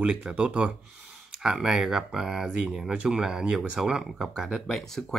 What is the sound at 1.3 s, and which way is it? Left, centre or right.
Speech, centre.